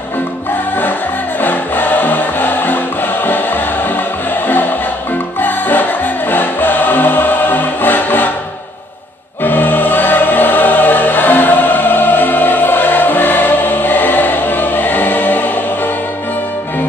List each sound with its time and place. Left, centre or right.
1.4 s music: left
5.4 s music: left
9.4 s choir: left